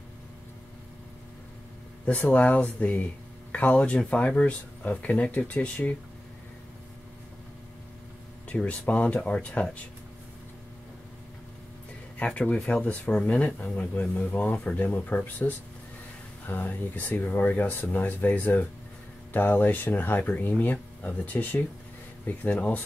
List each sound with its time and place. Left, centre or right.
2.0 s speech: left
8.5 s speech: left
12.2 s speech: centre
12.8 s speech: centre